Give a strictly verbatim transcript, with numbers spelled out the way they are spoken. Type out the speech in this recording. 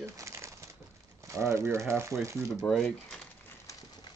All right, we are halfway through the break.